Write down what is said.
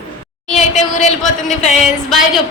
అయితే ఊరు వెళ్ళిపోతుంది ఫ్రెండ్స్. బాయ్ చెప్పు.